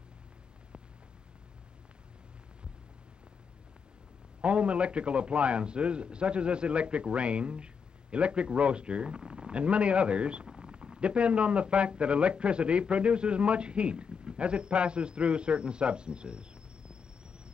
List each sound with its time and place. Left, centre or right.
4.4 s speech: right